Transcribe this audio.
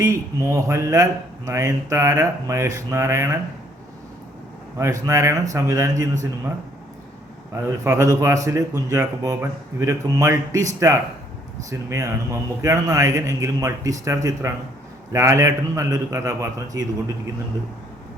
മോഹൻലാൽ, നയൻതാര, മഹേഷ് നാരായണൻ സംവിധാനം ചെയ്യുന്ന സിനിമ. അതുപോലെ ഫഹദ് ഫാസിൽ, കുഞ്ചാക്കോ ബോബൻ ഇവരൊക്കെ മൾട്ടി സ്റ്റാർ സിനിമയാണ്. മമ്മൂക്കയാണ് നായകൻ എങ്കിലും മൾട്ടി സ്റ്റാർ ചിത്രമാണ്. ലാലേട്ടനും നല്ലൊരു കഥാപാത്രം ചെയ്തുകൊണ്ടിരിക്കുന്നുണ്ട്.